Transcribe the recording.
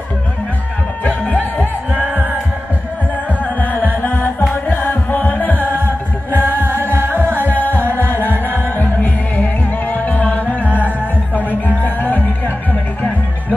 ลา ลาลาลาลาตอนรามขอลา ลาลาลาลาลาลาน้องเทขอลา สวัสดีจ้าสวัสดีจ้าสวัสดีจ้า